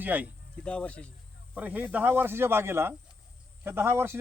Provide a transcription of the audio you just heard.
आहे? ही 10 वर्षाची. पण हे 10 वर्षाच्या बागेला, ह्या 10 वर्षाच्या.